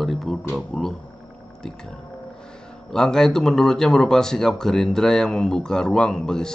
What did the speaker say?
2023. Langkah itu menurutnya merupakan sikap Gerindra yang membuka ruang bagi